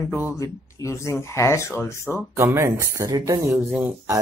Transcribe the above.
Do with using hash also. Comments written using.